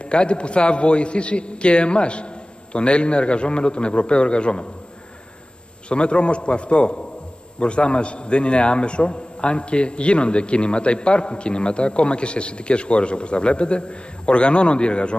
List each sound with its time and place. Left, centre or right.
0.0 s a man's voice: left
5.9 s a man's voice: left